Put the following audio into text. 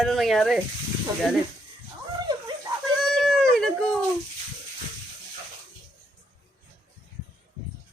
Ano nangyari? Galit. Ay, naku.